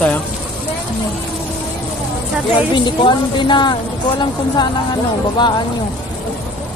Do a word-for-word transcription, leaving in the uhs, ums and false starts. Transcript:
Tayo. Sa Kaya Alvin, hindi ko alam din na, hindi ko alam kung saan ang ano, babaan nyo.